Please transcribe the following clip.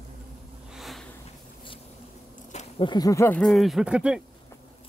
Là, ce que je vais faire, je vais traiter.